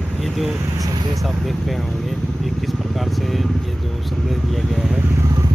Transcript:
ये जो संदेश आप देख रहे होंगे, ये किस प्रकार से ये जो संदेश दिया गया है।